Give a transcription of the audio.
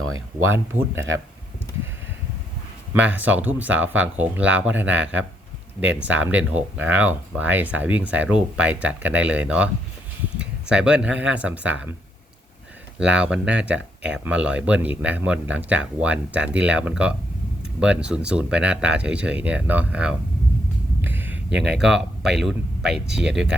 อยวันพุธนะครับ มา2 ทุ่มสาวฝั่งโขงลาวพัฒนาครับ เด่น 3 เด่น6เอาไว้สายวิ่งสายรูปไปจัดกันได้เลยเนาะ สายเบิ้ล5533 ลาวมันน่าจะแอบมาหลอยเบิ้ลอีกนะมันหลังจากวันจันทร์ที่แล้วมันก็ เบิ้ล00ไปหน้าตาเฉยๆเนี่ยเนาะเอา ยังไงก็ไปลุ้นไปเชียร์ด้วยกัน